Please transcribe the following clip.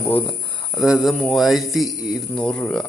പോകുന്നത്. അതായത് 3200 രൂപ.